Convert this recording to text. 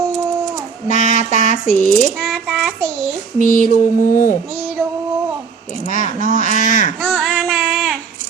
งู นาตาสี นาตาสี มีรูงู มีรู เก่งมาก นออา นออานา